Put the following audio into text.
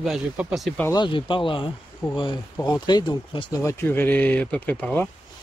Ben, je vais pas passer par là, je vais par là, hein, pour rentrer. Donc parce que la voiture elle est à peu près par là.